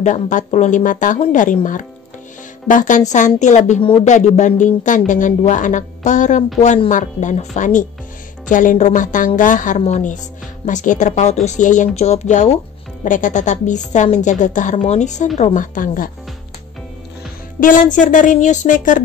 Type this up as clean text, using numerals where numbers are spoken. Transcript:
45 tahun dari Mark. Bahkan Santi lebih muda dibandingkan dengan dua anak perempuan Mark dan Fanny. Jalin rumah tangga harmonis. Meski terpaut usia yang cukup jauh, mereka tetap bisa menjaga keharmonisan rumah tangga. Dilansir dari newsmaker.